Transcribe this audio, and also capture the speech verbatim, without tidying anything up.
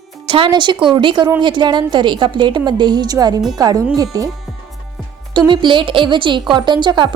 छान अशी कोरडी करून घेतल्यानंतर एका प्लेटमध्ये ही ज्वारी मी काढून घेते. तुम्ही प्लेटऐवजी कॉटनच्या कापड.